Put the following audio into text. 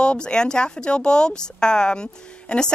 Bulbs and daffodil bulbs. And